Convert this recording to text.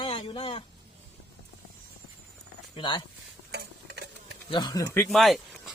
อยู่ไหนอะ อยู่ไหน เดี๋ยวพริกไหม